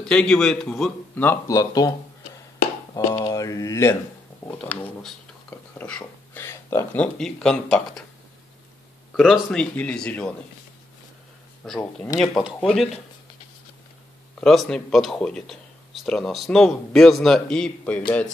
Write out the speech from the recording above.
Затягивает на плато Лен. Вот оно у нас тут как хорошо. Так, ну и контакт. Красный или зеленый? Желтый не подходит. Красный подходит. Страна снов, бездна, и появляется.